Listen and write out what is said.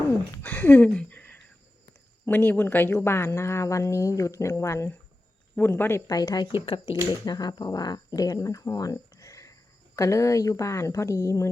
มื้อนี้วุ้นก็อยู่บ้านนะคะ วันนี้หยุดหนึ่งวัน วุ้นบ่ได้ไปถ่ายคลิปกับตี๋เล็กนะคะ เพราะว่าแดดมันร้อน ก็เลยอยู่บ้านพอดีมื้อ